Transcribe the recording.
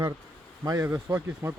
Має високі смакові.